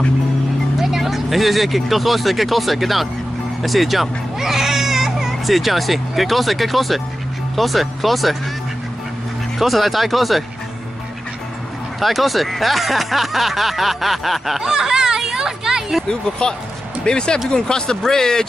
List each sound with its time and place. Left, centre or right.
0.7 s speech: centre
9.6 s speech: centre
12.0 s speech: centre
16.1 s speech: left